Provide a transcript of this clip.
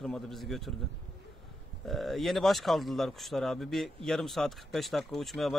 Kırmadı bizi götürdü. Yeni baş kaldırdılar kuşlar abi. Bir yarım saat 45 dakika uçmaya